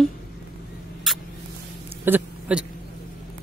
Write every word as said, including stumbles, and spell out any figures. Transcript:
आजा आजा।